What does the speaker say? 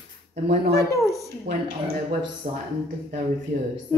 And when I went on their website and did their reviews,